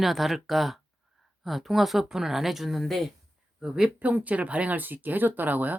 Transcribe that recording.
다를까 통화스와프는 안 해줬는데 그 외평채를 발행할 수 있게 해줬더라고요.